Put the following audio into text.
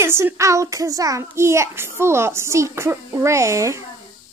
It's an Alakazam EX Full Art Secret Rare.